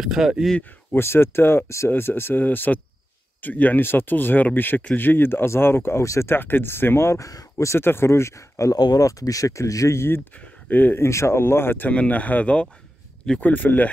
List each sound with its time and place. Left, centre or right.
0.0 s speech: centre
0.9 s speech: left
2.4 s speech: left
7.2 s speech: left
7.5 s speech: left
7.8 s speech: left
9.9 s speech: left
11.0 s speech: left
11.9 s speech: left